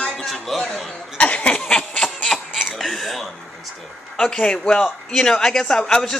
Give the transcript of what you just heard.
With your loved one. You gotta be one and stuff. Okay, well, you know, I guess I was just.